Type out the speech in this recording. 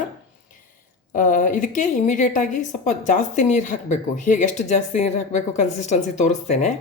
ಇದಕ್ಕೆ ಇಮಿಡಿಯೇಟಾಗಿ ಸ್ವಲ್ಪ ಜಾಸ್ತಿ ನೀರು ಹಾಕಬೇಕು. ಹೇಗೆ, ಎಷ್ಟು ಜಾಸ್ತಿ ನೀರು ಹಾಕಬೇಕು ಕನ್ಸಿಸ್ಟೆನ್ಸಿ ತೋರಿಸ್ತೇನೆ.